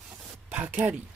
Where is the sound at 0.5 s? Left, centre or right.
Right.